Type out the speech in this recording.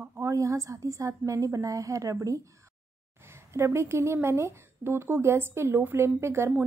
और यहाँ साथ ही साथ मैंने बनाया है रबड़ी। रबड़ी के लिए मैंने दूध को गैस पे लो फ्लेम पे गर्म होने।